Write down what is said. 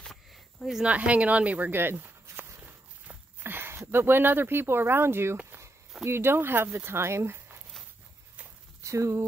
He's not hanging on me, we're good. But when other people are around you, you don't have the time to